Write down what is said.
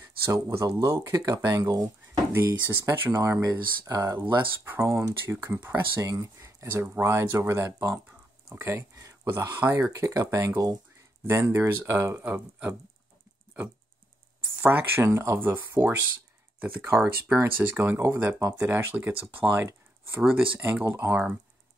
So with a low kick-up angle, the suspension arm is less prone to compressing as it rides over that bump, okay? With a higher kick-up angle, then there's a fraction of the force that the car experiences going over that bump that actually gets applied through this angled arm.